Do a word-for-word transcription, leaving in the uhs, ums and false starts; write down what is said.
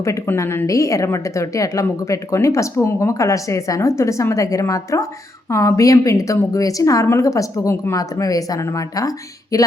పెట్టుకున్నానండి ఎర్రమట్టితోటి. అట్లా ముగ్గు పెట్టుకొని పసుపు కుంకుమ కలర్స్ వేసాను. తులసమ్మ దగ్గర మాత్రం బియ్యం పిండితో ముగ్గు వేసి నార్మల్గా పసుపు కుంకుమ మాత్రమే వేసాను అనమాట. ఇలా.